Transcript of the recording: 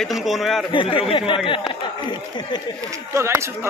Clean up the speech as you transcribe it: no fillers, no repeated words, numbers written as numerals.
तुम कौन हो यार, बोल रहे हो बीच में आके। तो गाइस।